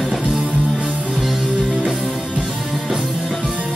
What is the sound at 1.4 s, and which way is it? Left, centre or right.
Music, right.